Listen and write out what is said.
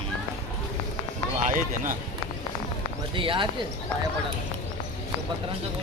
आहे ते ना. मध्ये या ते पाया पडायला तो पत्रांचा.